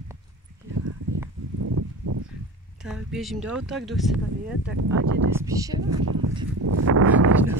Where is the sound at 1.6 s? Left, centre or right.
Right.